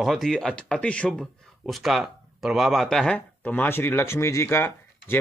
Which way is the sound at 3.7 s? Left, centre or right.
Left.